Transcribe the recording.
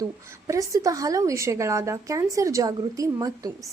ಪ್ರಸ್ತುತ ಹಲವು ವಿಷಯಗಳಾದ ಕ್ಯಾನ್ಸರ್ ಜಾಗೃತಿ ಮತ್ತು.